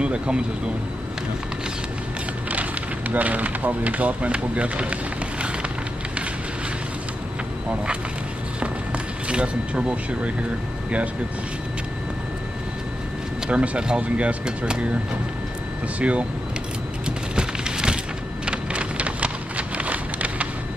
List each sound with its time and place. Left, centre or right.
0.0 s speech: right
2.5 s speech: right
9.3 s speech: right
13.5 s speech: right
16.0 s speech: right
17.0 s a sound: centre
18.4 s rain: right